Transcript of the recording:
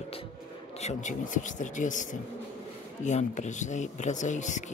W 1940 Jan Brzeźski.